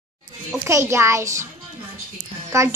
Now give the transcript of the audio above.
Okay, guys. Gotta